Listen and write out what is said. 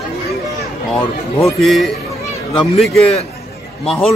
और बहुत ही रमणीक माहौल।